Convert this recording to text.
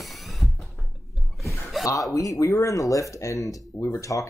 We were in the lift and we were talking.